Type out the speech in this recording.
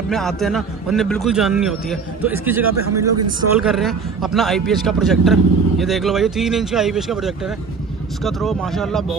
में आते हैं ना उनमें बिल्कुल जान नहीं होती है। तो इसकी जगह पे हम लोग इंस्टॉल कर रहे हैं अपना IPH का प्रोजेक्टर। ये देख लो भाई, 3 इंच का IPH का प्रोजेक्टर है। इसका थ्रो माशाअल्लाह।